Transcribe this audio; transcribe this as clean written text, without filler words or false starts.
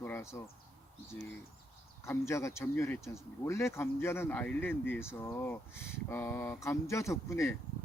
돌아서 이제 감자가 전멸했지 않습니까? 원래 감자는 아일랜드에서 감자 덕분에